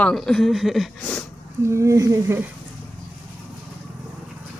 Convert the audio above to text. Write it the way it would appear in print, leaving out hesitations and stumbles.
อง